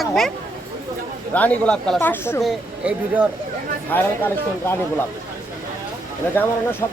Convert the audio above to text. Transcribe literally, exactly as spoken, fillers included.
থাকবে। রানী গোলাপ কালার। পাঁচশো। সবচেয়ে এই ভিডিওর ভাইরাল কালেকশন রানী গোলাপ। এটা জামার না সব।